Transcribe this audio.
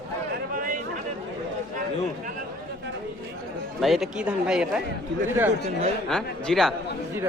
ভাই এটা কি ধান ভাই এটা? হ্যাঁ, জিরা।